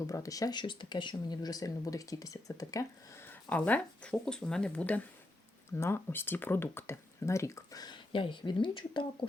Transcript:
Брати ще щось таке, що мені дуже сильно буде хотітися, це таке. Але фокус у мене буде на ось ці продукти на рік. Я їх відмічу також.